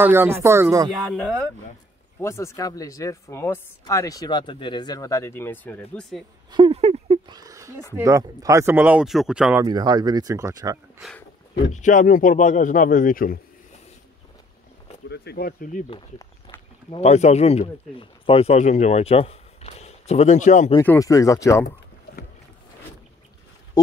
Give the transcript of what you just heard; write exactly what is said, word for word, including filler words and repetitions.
Italian style, da. Siciliană. Da. Poți să scapi lejer, frumos, are și roată de rezervă, dar de dimensiuni reduse. Este... Da, hai să mă laud și eu cu ce am la mine. Hai, veniți încoace. Hai. Deci ce am eu în portbagaj, n-aveți niciunul. Spațiu liber. Ce? Hai să ajungem. Stai să ajungem aici. Să vedem ce am, că nici eu nu știu exact ce am.